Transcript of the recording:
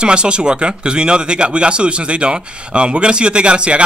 To my social worker, because we know that we got solutions, they don't. We're gonna see what they got to say. I got.